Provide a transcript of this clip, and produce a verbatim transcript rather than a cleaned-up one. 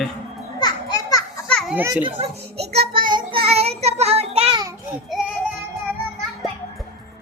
என்னாச்சு?